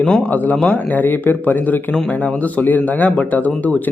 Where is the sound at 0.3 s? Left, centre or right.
Left.